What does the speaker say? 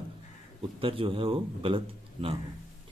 उत्तर जो है वो गलत ना हो।